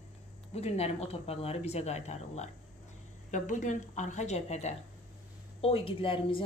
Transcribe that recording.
Bu günlərim o torpaqları bizə qaytarırlar. Və bu gün arxa cəbhədə o igidlərimizin.